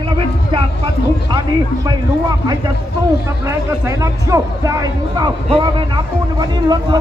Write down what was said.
ลวิทย์จากปทุมธานีไม่รู้ว่าใครจะสู้กับแรงกระแสน้ำเชี่ยวได้หรือเปล่าเพราะว่าแม่น้ำมูลในวันนี้ลดลง